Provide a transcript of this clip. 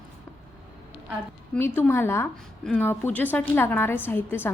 मी तुम्हाला पूजेसाठी लागणारे साहित्य सांगते.